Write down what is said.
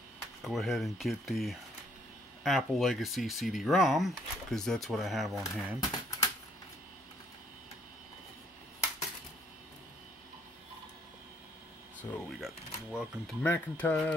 Go ahead and get the Apple Legacy cdrom, because that's what I have on hand. So we got Welcome to Macintosh.